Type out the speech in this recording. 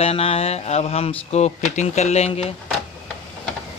लेना है। अब हम उसको फिटिंग कर लेंगे।